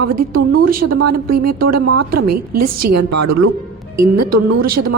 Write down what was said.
90% പ്രീമിയത്തോടെ മാത്രമേ ലിസ്റ്റ് ചെയ്യാൻ പാടുള്ളൂ. ഇന്ന് 90%